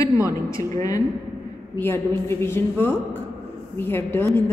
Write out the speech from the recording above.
Good morning, children. We are doing revision work. We have done in the